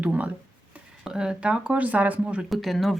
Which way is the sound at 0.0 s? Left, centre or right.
Right.